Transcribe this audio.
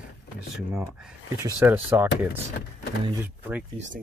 Let me zoom out. Get your set of sockets, and then just break these things.